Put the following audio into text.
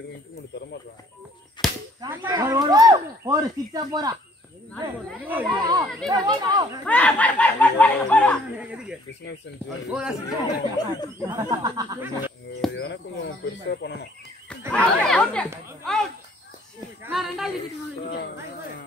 Increment தர மாட்டாங்க. 4 6 போறா. பிஸ்னஸ் செஞ்சு எதனா கொஞ்சம் பெருசாக பண்ணணும். நான் ரெண்டாவது.